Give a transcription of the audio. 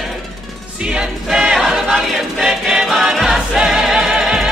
Siente al valiente que van a ser.